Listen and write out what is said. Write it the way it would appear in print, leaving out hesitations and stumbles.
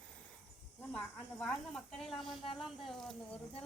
நம்ம அந்த வாழ்ந்த மக்களே இல்லாமல் இருந்தாலும் அந்த அந்த ஒரு.